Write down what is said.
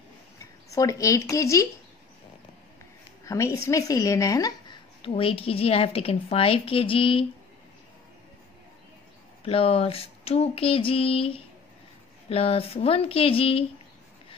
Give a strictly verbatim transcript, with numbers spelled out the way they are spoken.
For eight kg हमें इसमें से ही लेना है ना, तो eight kg I have taken five kg plus two kg plus one kg.